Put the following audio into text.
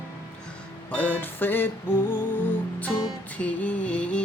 เปิดเฟซบุ๊กทุกที